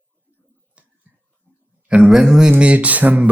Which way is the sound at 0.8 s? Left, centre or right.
Right.